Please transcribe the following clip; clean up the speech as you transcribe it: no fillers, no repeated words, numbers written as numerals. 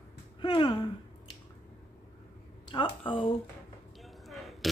Uh-oh.